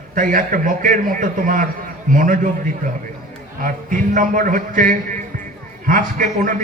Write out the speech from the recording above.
তাই একটা বকের মতো তোমার মনোযোগ দিতে হবে। আর 3 নম্বর হচ্ছে, হাঁসকে কোনোদিন